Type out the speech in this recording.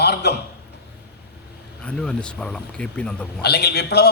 മാർഗം അനുസ്മരണം KP Nandakumar. അല്ലെങ്കിൽ വിപ്ലവ.